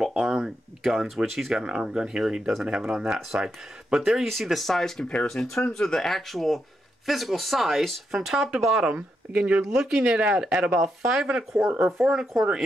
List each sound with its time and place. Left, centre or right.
0.2 s speech: centre
8.8 s speech: right
9.8 s speech: centre
10.0 s speech: right
10.3 s speech: centre